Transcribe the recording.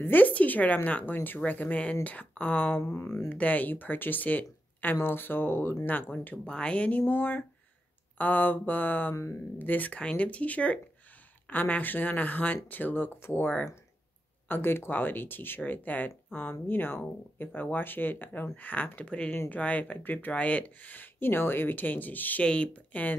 This t-shirt, I'm not going to recommend that you purchase it. I'm also not going to buy any more of this kind of t-shirt. I'm actually on a hunt to look for a good quality t-shirt that, you know, if I wash it, I don't have to put it in dry. If I drip dry it, you know, it retains its shape. And